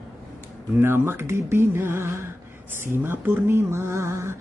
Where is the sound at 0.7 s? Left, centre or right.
Right.